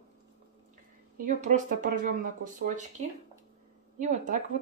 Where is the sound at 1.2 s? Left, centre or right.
Right.